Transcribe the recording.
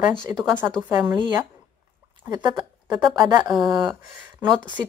Orange itu kan satu family ya. Tetap ada note.